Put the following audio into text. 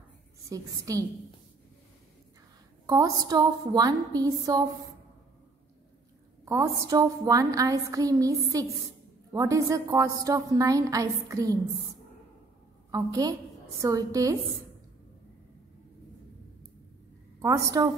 60. Cost of one ice cream is 6. What is the cost of 9 ice creams? Okay, so it is cost of